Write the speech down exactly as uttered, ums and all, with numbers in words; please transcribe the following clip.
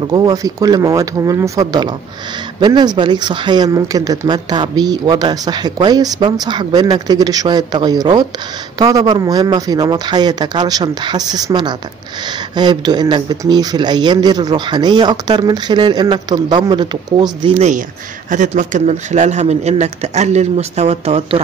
جوه في كل موادهم المفضلة. بالنسبة ليك صحيا ممكن تتمتع بوضع صحي كويس، بنصحك بانك تجري شوية تغيرات تعتبر مهمة في نمط حياتك علشان تحسس مناعتك. هيبدو انك بتميل في الأيام دي للروحانية أكتر من خلال انك تنضم لطقوس دينية هتتمكن من خلالها من انك تقلل مستوى التوتر.